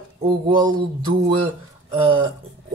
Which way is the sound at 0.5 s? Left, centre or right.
Centre.